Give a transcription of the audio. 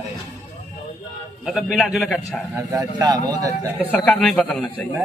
मतलब मिला जुला के अच्छा है। अच्छा, बहुत अच्छा। तो सरकार नहीं बदलना चाहिए।